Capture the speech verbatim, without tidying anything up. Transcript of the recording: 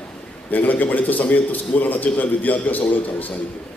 ഞങ്ങളൊക്കെ പഠിച്ച സമയത്ത് സ്കൂൾ അടച്ചിട്ടാൽ വിദ്യാഭ്യാസം അവിടെ വെച്ച് അവസാനിക്കും.